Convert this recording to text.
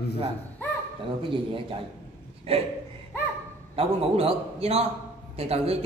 Trời ơi cái gì vậy trời, đâu có ngủ được với nó. Từ từ cái.